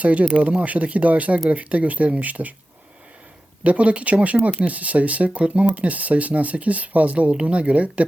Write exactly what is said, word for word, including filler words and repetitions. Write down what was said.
Sayıca dağılımı aşağıdaki dairesel grafikte gösterilmiştir. Depodaki çamaşır makinesi sayısı kurutma makinesi sayısından sekiz fazla olduğuna göre.